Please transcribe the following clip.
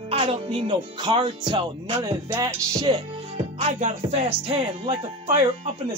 I don't need no cartel, none of that shit. I got a fast hand like a fire up in the